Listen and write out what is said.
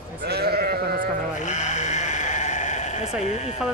É isso aí, galera que acompanha nosso canal aí. É isso aí. E falando